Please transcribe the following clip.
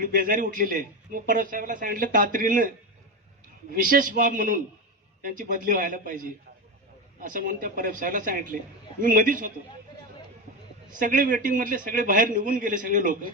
बेजारी उठलेली आहे. मग परब साहेबाला सांगितलं, तातडीनं विशेष बाब म्हणून त्यांची बदली व्हायला पाहिजे असं म्हणून त्या परब साहेबाला सांगितले. मी मधीच होतो. सगळे वेटिंगमधले सगळे बाहेर निघून गेले सगळे लोक.